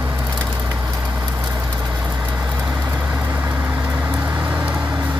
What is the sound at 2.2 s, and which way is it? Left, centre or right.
Vehicle, centre.